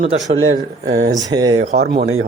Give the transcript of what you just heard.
তার শরীরের যে হরমোন, এই